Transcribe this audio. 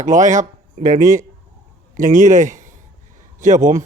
ร้อยครับ แบบนี้ อย่างนี้เลย เชื่อผม